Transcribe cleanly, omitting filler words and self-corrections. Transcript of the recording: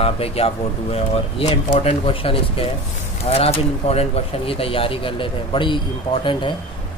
पे क्या फ़ोटो है और ये इंपॉर्टेंट क्वेश्चन इसके हैं। अगर आप इन इम्पोर्टेंट क्वेश्चन की तैयारी कर लेते हैं, बड़ी इंपॉर्टेंट है।